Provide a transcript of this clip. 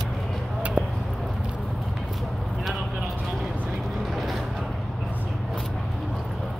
I mean, I don't bet on Trump against anything, but I don't see him.